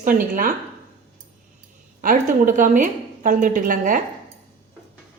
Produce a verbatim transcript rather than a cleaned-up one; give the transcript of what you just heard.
பண்ணிக்கலாம். அழுத்தம் கொடுக்காம கலந்து விட்டுக்கலாங்க.